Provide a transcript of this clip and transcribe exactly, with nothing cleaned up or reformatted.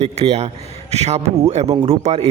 প্রতিক্রিয়া। সাবু এবং রূপার।